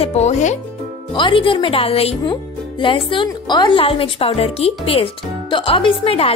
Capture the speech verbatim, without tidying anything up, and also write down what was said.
पोहे और इधर मैं डाल रही हूँ लहसुन और लाल मिर्च पाउडर की पेस्ट। तो अब इसमें डाल।